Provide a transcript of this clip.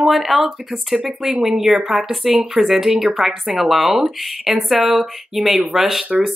Else, because typically when you're practicing presenting, you're practicing alone. And so you may rush through.